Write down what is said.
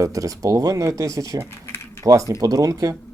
3,5 тисячі. Класні подарунки.